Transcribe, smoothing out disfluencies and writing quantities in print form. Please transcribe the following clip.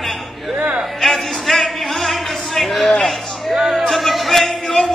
As he stand behind the sacred desk to proclaim your